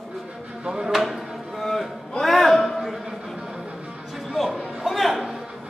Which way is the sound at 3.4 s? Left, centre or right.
Centre.